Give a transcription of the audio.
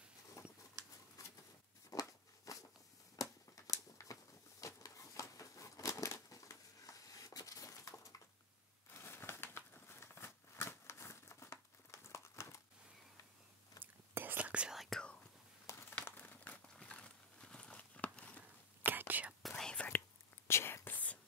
This looks really cool. Ketchup flavored chips.